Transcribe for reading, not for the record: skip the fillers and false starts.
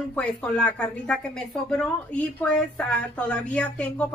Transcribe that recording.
Pues con la carnita que me sobró y pues todavía tengo.